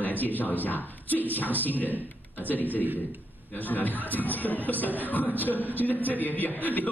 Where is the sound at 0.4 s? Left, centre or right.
Left.